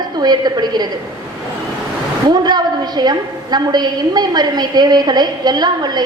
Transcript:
உயர்த்தப்படுகிறது. மூன்றாவது விஷயம், நம்முடைய இம்மை மறுமை தேவைகளை எல்லாம் வல்ல.